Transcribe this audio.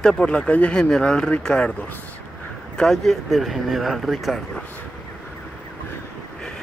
Por la calle General Ricardos. Calle del General Ricardos.